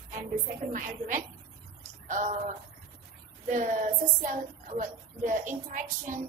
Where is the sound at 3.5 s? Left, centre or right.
Right.